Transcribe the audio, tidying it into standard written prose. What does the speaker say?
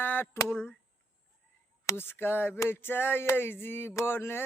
টুল। ফুচকা বেচা এই জীবনে।